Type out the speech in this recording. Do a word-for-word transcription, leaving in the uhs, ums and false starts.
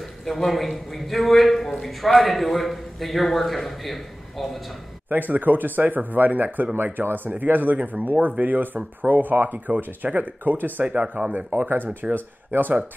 That when we, we do it or we try to do it, that you're working with people all the time. Thanks to the Coaches Site for providing that clip of Mike Johnston. If you guys are looking for more videos from pro hockey coaches, check out the coaches site dot com. They have all kinds of materials. They also have